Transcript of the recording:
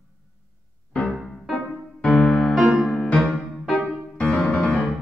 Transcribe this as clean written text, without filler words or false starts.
(no speech)